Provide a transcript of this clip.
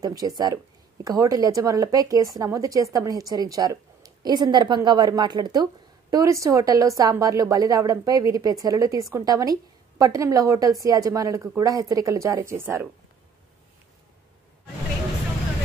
వ్యక్తం చేశారు. ఇక హోటల్ యజమానులపై కేసు నమోదు చేస్తామని హెచ్చరించారు. ఈ సందర్భంగా వారు మాట్లాడుతూ టూరిస్టు హోటల్లో సాంబార్లు బలి రావడంపై వీరిపై చర్యలు తీసుకుంటామని పట్టణంలో హోటల్స్ యాజమానులకు కూడా హెచ్చరికలు జారీ చేశారు.